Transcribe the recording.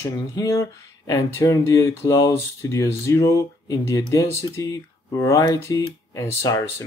In here and turn the clouds to the 0 in the density, variety, and cirrus.